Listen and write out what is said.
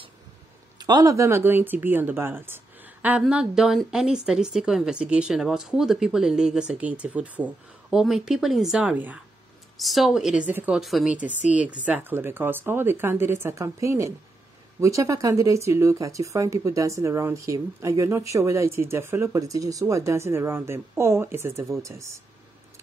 All of them are going to be on the ballot. I have not done any statistical investigation about who the people in Lagos are going to vote for, or my people in Zaria. So it is difficult for me to see exactly because all the candidates are campaigning. Whichever candidate you look at, you find people dancing around him, and you're not sure whether it is their fellow politicians who are dancing around them or it is the voters.